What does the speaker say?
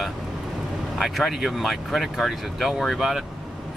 I tried to give him my credit card. He said, don't worry about it.